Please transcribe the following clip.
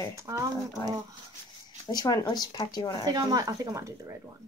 Which pack do you want to open? I think I might do the red one.